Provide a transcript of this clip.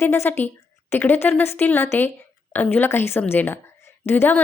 देण्यासाठी? तिकडे तर नसतील ना ते? अंजूला काही समजेना. द्विधा.